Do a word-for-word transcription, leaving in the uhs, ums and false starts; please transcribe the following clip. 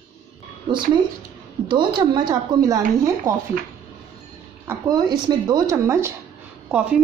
उसमें दो चम्मच आपको मिलानी है कॉफ़ी। आपको इसमें दो चम्मच कॉफ़ी।